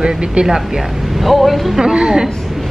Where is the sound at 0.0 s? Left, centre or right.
Right.